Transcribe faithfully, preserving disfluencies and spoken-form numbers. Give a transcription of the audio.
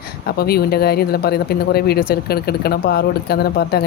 അപ്പോൾ വ്യൂവിന്റെ കാര്യം ഇതെല്ലാം പറയുന്നത്. പിന്നെ കുറേ വീഡിയോസ് എടുക്കണം എടുക്കണം പാറു എടുക്കാന്നെല്ലാം പറഞ്ഞിട്ട്.